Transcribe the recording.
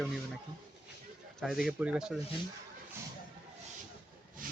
নেবে নাকি। চারিদিকে পরিবেশটা দেখেন।